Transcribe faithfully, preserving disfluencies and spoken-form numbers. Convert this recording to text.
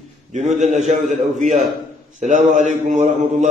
جنود الأشاوس الأوفياء، السلام عليكم ورحمة الله.